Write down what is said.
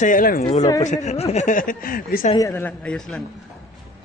Bisaya lang, wala pa. Bisaya na lang, ayos lang.